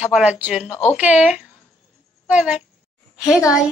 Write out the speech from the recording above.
বলার জন্য। Okay, bye bye. Hey guys.